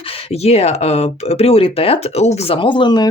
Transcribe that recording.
Є пріоритет у замовлених.